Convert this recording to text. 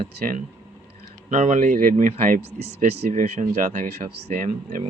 পাচ্ছেন। Normally Redmi 5 specification যা থাকে সব সেম এবং।